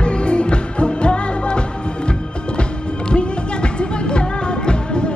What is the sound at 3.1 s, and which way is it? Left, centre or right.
Music, left.